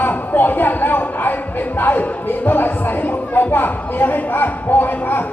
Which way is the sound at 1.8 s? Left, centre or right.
Left.